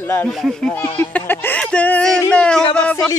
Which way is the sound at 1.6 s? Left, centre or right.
Left.